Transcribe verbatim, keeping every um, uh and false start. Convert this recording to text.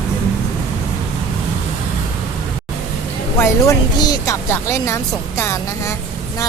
วัยรุ่นที่กลับจากเล่นน้ำสงกรานต์นะคะน่า